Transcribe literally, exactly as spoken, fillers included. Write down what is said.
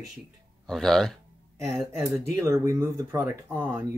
Sheet. Okay. As, as a dealer, we move the product on.